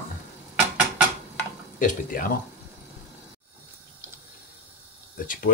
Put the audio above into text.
E aspettiamo. La cipolla.